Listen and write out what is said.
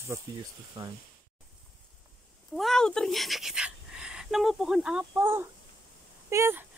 What we used to find. Wow, ternyata kita nemu pohon apel. Lihat.